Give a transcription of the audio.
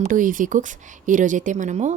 To easy cooks. ఈరోజైతే మనము